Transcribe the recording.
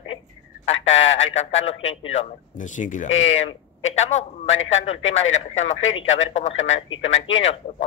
Hasta alcanzar los 100 kilómetros. Los 100 kilómetros. Estamos manejando el tema de la presión atmosférica, a ver cómo si se mantiene.